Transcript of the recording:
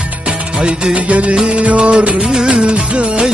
Haydi geliyor yüze.